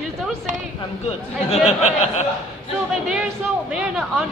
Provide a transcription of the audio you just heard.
You don't say I'm good. I did, right. So they're not.